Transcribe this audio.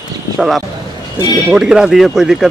Sir आप चलिए vote गिरा दिए, कोई दिक्कत।